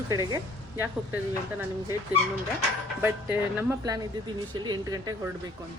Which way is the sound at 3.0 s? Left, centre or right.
Centre.